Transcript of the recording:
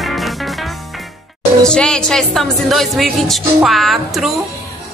Gente, já estamos em 2024.